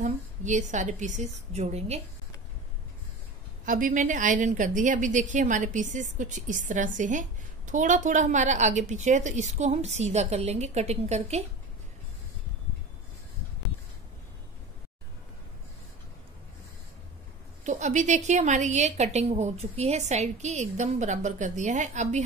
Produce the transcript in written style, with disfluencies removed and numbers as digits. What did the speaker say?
हम ये सारे पीसेस जोड़ेंगे। अभी मैंने आयरन कर दी है। अभी देखिए हमारे पीसेस कुछ इस तरह से हैं, थोड़ा थोड़ा हमारा आगे पीछे है, तो इसको हम सीधा कर लेंगे कटिंग करके। तो अभी देखिए हमारी ये कटिंग हो चुकी है, साइड की एकदम बराबर कर दिया है। अभी।